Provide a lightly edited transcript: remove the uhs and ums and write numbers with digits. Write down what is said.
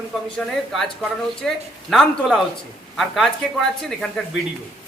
কমিশনের কাজ করানো হচ্ছে, নাম তোলা হচ্ছে, আর কাজকে করাচ্ছেন এখানকার বিডিও।